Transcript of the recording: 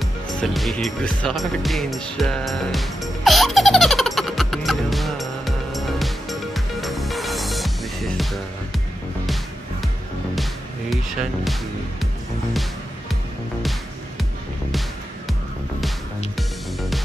Sa Ligo Sardine Shack. This is the Asian Kids.